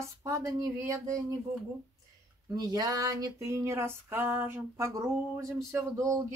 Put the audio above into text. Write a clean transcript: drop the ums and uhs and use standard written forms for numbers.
Распада не ведая ни гугу. Ни я, ни ты не расскажем, погрузимся в долгий.